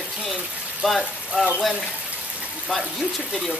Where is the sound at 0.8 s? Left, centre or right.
Centre.